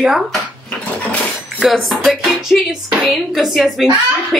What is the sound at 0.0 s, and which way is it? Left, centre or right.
Speech, centre.